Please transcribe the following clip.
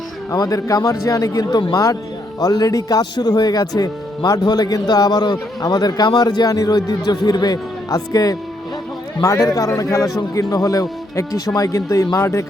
আমাদের কামারজানি কিন্তু মাঠ অলরেডি কাজ শুরু হয়ে গেছে। মাঠ হলে কিন্তু আবারও আমাদের কামারজানির ঐতিহ্য ফিরবে। আজকে মাঠের কারণে খেলা সংকীর্ণ হলেও একটি সময় কিন্তু এই মাঠে।